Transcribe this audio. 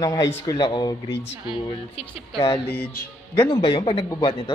Nung high school ako, grade school, Sip-sip ka. College. Ganun ba yun pag nagbubuhat nito?